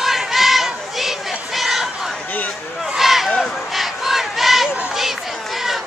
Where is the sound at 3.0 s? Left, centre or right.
Centre.